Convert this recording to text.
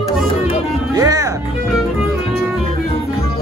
Yeah!